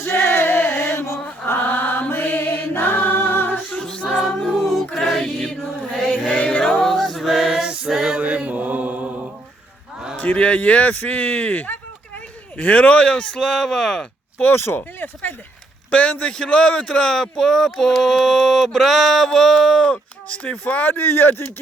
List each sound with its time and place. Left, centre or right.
0.1 s music: left
1.5 s chant: left
3.7 s music: centre
7.7 s music: centre
8.2 s mantra: right
10.2 s speech: left
14.4 s speech: left
15.9 s speech: left
20.4 s speech: left